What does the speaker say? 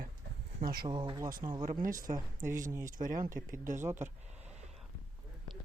Нашого власного виробництва. Різні є варіанти під дозатор.